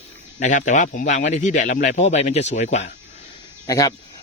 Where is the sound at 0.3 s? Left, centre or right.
Left.